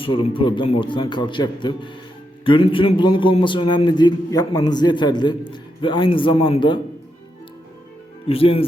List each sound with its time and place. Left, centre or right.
0.0 s a man's voice: left
8.3 s a man's voice: left